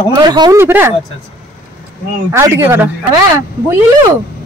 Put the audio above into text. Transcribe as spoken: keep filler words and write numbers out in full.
ମୋର ହଉନି ପରା। ଆଚ୍ଛା ଆଚ୍ଛା। ଆଉ ଟିକେ କର। ବୁଲିଲୁ।